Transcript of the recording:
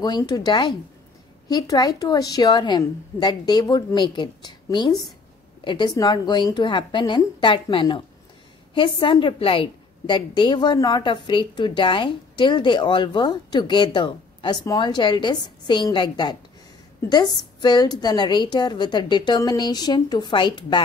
Going to die? He tried to assure him that they would make it, means it is not going to happen in that manner. His son replied that they were not afraid to die till they all were together. A small child is saying like that. This filled the narrator with a determination to fight back.